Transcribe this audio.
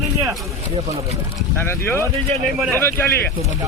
તારા દ્યો. 39.